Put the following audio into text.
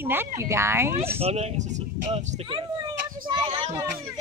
Neck, you guys. Oh no, I guess it's stick it.